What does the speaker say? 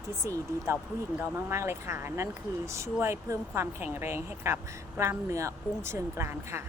ที่ 4 ดีต่อผู้หญิงเรามาก ๆ เลยค่ะ นั่นคือช่วยเพิ่มความแข็งแรงให้กับกล้ามเนื้ออุ้งเชิงกรานค่ะ